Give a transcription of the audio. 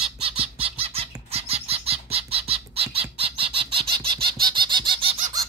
(no speech)